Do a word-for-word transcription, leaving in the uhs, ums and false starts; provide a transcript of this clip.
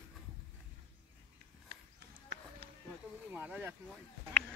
તો બધું મારા જ હાથમાં હોય.